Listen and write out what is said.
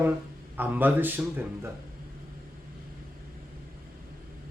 안 받으시면 됩니다.